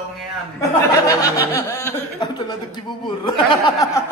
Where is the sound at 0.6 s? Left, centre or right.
Centre.